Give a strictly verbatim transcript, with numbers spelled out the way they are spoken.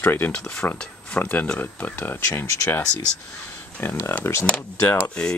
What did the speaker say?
Straight into the front front end of it, but uh, change chassis. And uh, there's no doubt a